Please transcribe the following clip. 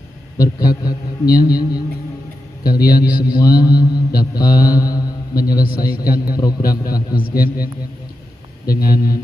Berkatnya kalian semua dapat menyelesaikan program Tahfizh Game dengan